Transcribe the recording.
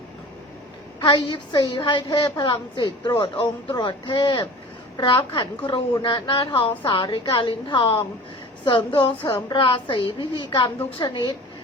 ไพ่ยิปซีไพ่เทพพลังจิต ตรวจองค์ตรวจเทพ รับขันครูณหน้าทองสาริกาลิ้นทอง เสริมดวงเสริมราศีพิธีกรรมทุกชนิด